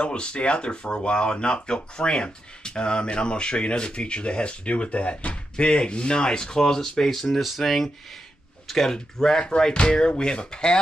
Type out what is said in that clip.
Able to stay out there for a while and not feel cramped. And I'm going to show you another feature that has to do with that. Big, nice closet space in this thing. It's got a rack right there. We have a